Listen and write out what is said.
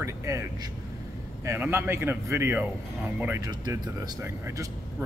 Edge. And I'm not making a video on what I just did to this thing. I just